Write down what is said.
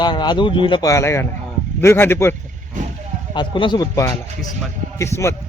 आज उजवीनं पळालाय का नाही? दुई खांदे पळत. आज कोणासोबत पळाला? किस्मत. किस्मत.